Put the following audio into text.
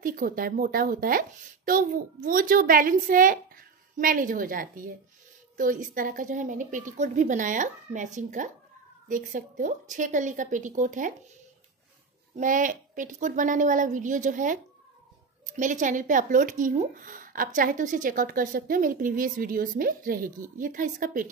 Thick होता है, मोटा होता है, तो वो जो बैलेंस है मैनेज हो जाती है। तो इस तरह का जो है मैंने पेटीकोट भी बनाया मैचिंग का, देख सकते हो 6 कली का पेटीकोट है। मैं पेटीकोट बनाने वाला वीडियो जो है मेरे चैनल पे अपलोड की हूँ, आप चाहे तो उसे चेकआउट कर सकते हो, मेरी प्रीवियस वीडियोस में रहेगी। ये था इसका।